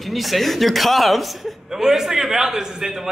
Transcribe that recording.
Can you see? Your calves? The worst thing about this is that the